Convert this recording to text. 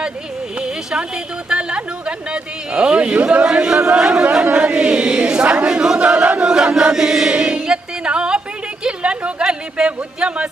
శాంతి దూతలను గన్నది. ఎత్తిన పిడికిళ్లను గలిపే ఉద్యమ.